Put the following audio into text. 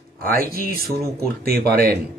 IG শুরু করতে পারেন।